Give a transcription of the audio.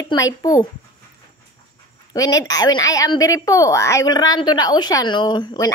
My poo. When I am very poo, I will run to the ocean. Oh. When